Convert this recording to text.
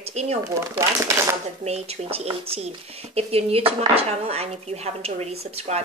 In your work life for the month of May 2018. If you're new to my channel and if you haven't already subscribed,